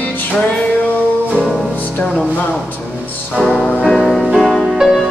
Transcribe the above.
Trails down a mountainside.